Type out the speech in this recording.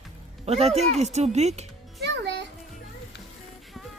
But I think it's too big.